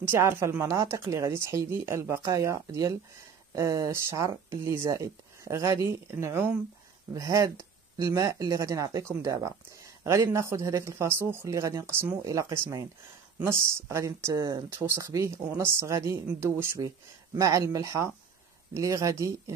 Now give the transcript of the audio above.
انت عارفه المناطق اللي غادي تحيدي البقايا ديال الشعر اللي زائد. غادي نعوم بهاد الماء اللي غادي نعطيكم دابا. غادي ناخذ هذاك الفاسوخ اللي غادي نقسمه إلى قسمين، نص غادي نتفوسخ به ونص غادي ندوش به مع الملحة اللي غادي.